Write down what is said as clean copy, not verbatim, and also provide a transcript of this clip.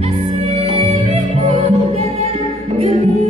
Silih munggaran.